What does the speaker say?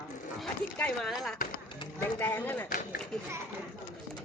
อาทิตย์ใกล้มาแล้วล่ะ แดงๆนั่นน่ะ